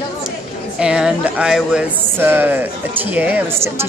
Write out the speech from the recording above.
And I was a TA. I was